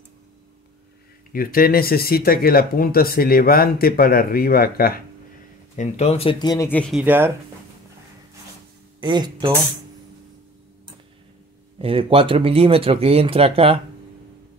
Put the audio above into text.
Y usted necesita que la punta se levante para arriba acá. Entonces tiene que girar esto, es de 4 milímetros que entra acá.